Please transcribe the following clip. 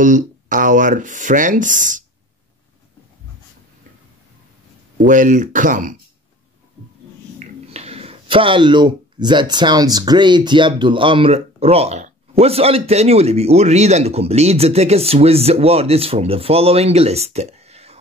Our friends will come. فقال له that sounds great، يبدو الأمر رائع. والسؤال الثاني واللي بيقول read and complete the text with words from the following list.